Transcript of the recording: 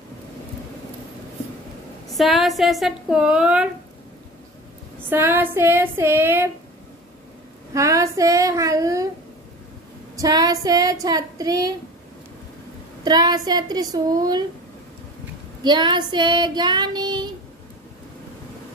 स से षटकोण, स से सेब, ह से हल, छ से छतरी, त्र से त्रिशूल, ज्ञ से ज्ञानी।